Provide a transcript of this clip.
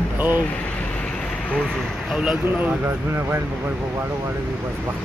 او اولادونه؟ اولادونه ویل واړه واړه دي، بس.